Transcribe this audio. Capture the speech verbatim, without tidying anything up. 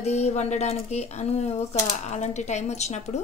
అది వండడానికి అని ఒక అలాంటి టైం వచ్చినప్పుడు.